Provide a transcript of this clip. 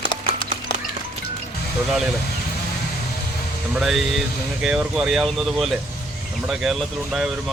തൊഴിലാളികളെ, നമ്മുടെ ഈ നിങ്ങൾക്ക് ഏവർക്കും അറിയാവുന്നതുപോലെ നമ്മുടെ കേരളത്തിലുണ്ടായ ഒരു